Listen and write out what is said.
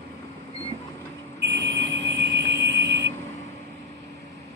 (no speech)